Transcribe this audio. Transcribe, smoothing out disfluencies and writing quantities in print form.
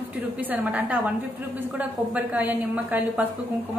50 rupees అనమాట. అంటే ఆ 150 రూపీస్ కూడా కొబ్బరికాయ, నిమ్మకాయలు, పసుపు, కుంకుమ.